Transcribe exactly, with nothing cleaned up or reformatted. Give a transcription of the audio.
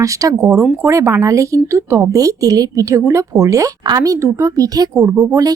আঁচটা গরম করে বানালে কিন্তু তবেই তেলের পিঠেগুলো ফোলে। আমি দুটো পিঠে করব বলে।